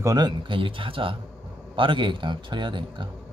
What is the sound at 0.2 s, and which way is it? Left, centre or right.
Speech, right.